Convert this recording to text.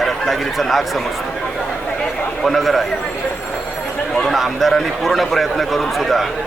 रत्नागिरीचं नाक समजतो, उपनगर आहे, म्हणून आमदारांनी पूर्ण प्रयत्न करून सुद्धा.